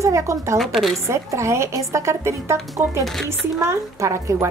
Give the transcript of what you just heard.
Les había contado, pero el set trae esta carterita coquetísima para que guarde.